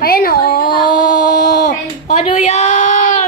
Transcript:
Ayan o. Ano yan?